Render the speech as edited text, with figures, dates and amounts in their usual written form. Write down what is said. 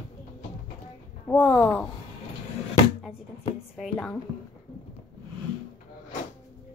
Whoa. As you can see, it's very long.